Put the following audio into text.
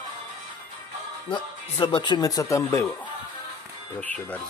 No, zobaczymy, co tam było. Proszę bardzo.